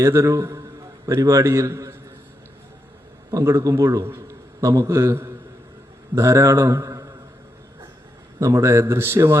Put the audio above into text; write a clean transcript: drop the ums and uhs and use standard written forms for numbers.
ഏതൊരു പരിപാടിയിൽ പങ്കെടുക്കുമ്പോഴും നമുക്ക് ധാരാളം നമ്മുടെ ദൃശ്യമായ.